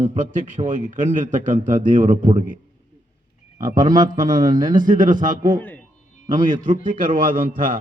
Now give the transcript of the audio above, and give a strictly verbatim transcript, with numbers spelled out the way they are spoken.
ಪ್ರತ್ಯಕ್ಷವಾಗಿ ಕಂಡಿರ್ತಕ್ಕಂಥ ದೇವರ ಕೊಡುಗೆ. ಆ ಪರಮಾತ್ಮನನ್ನು ನೆನೆಸಿದರೆ ಸಾಕು, ನಮಗೆ ತೃಪ್ತಿಕರವಾದಂಥ.